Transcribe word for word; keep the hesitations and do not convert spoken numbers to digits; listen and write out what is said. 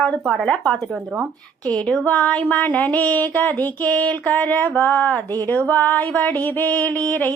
பாடலை பார்த்துட்டு வந்துடும். கெடுவாய் மனநே கதி கேள் கரவா திடுவாய் வடிவேலிறை.